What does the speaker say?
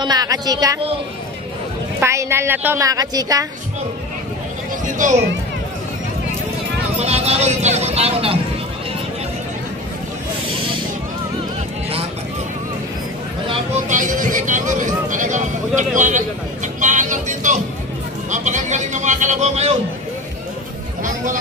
Mga kachika. Final na to, mga kachika. Dito. Ang mananalo yung talagang tao na. Kaya po tayo ay may camera eh. Talagang takmaan lang dito. Napakagaling ng mga kalabaw ngayon. Walang